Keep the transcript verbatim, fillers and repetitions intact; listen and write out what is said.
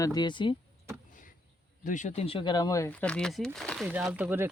দিয়েছি, দুইশো তিনশো গ্রামও একটা দিয়েছি। এই যে আলতো করে।